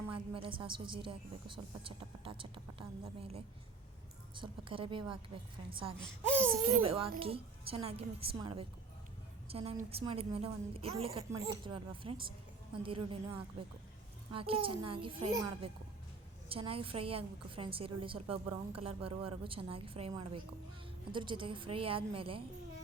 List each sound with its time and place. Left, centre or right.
0.1 s a woman's voice: centre